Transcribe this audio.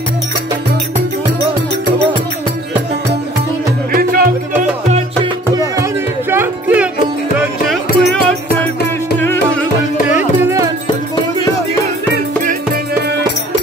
Hiç aklımda çıkmıyor, hiç aklımda çıkmıyor, seviştiğimiz geceler, seviştiğimiz geceler.